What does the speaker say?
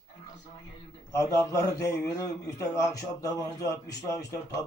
Adamları deviriyor, işte akşam tabanca atmışlar, işte.